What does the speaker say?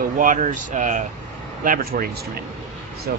Waters laboratory instrument. So.